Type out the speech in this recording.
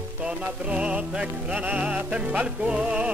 To na drodze granatem wal.